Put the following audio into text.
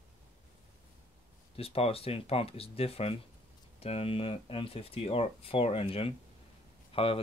This power steering pump is different than M54 engine. However,